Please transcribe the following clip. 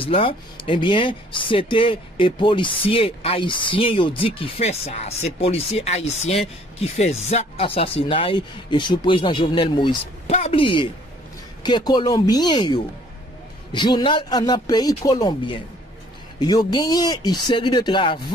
La, ebyen, se te polisye ayisyen yo di ki fè sa. Se polisye ayisyen ki fè zak asasinay sou prezidan Jovenel Moïse. Pa bliye ke Kolonbyen yo, jounal nan peyi kolonbyen, yo genyen yon seri de travay.